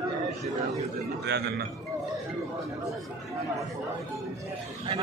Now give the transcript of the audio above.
రియాజ్ అన్న.